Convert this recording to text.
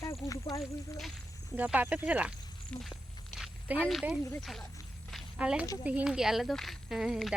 ᱜᱩᱰ ᱵᱟᱭ ᱦᱩᱭ ᱜᱚᱫᱚᱜᱼᱟ᱾ ᱜᱟᱯᱟ ᱟᱯᱮ ᱯᱮ ᱪᱟᱞᱟᱜᱼᱟ? ᱛᱟᱦᱮᱱ ᱯᱮ᱾ ᱟᱞᱮ ᱦᱚᱸᱛᱚ ᱛᱮᱦᱮᱧ ᱜᱮ, ᱟᱞᱮ ᱫᱚ᱾